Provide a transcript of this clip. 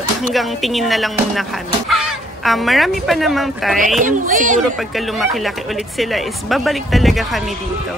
Hanggang tingin na lang muna kami. Marami pa namang time. Siguro pagka lumaki-laki ulit sila is babalik talaga kami dito.